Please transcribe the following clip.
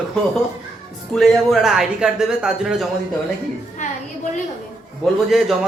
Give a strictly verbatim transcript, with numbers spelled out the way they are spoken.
স্কুলে যাবো, একটা আইডি কার্ড দেবে, তার জন্য এটা জমা দিতে হবে নাকি? হ্যাঁ, গিয়ে বললেই হবে। বলবো যে জমা।